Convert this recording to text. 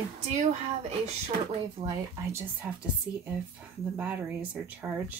I do have a shortwave light. I just have to see if the batteries are charged.